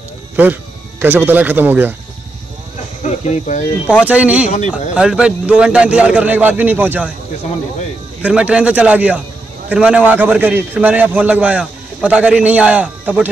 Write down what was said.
फिर कैसे पता लगा खत्म हो गया? देख ही नहीं पाया। पहुंचा ही नहीं, हल्ट पे 2 घंटा इंतजार करने के बाद भी नहीं पहुंचा है। फिर मैं ट्रेन से चला गया, फिर मैंने वहाँ खबर करी, फिर मैंने यहाँ फ़ोन लगवाया, पता करी नहीं आया, तब वो।